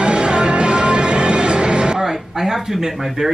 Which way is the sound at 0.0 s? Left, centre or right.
Right.